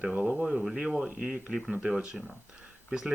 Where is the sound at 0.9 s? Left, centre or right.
Centre.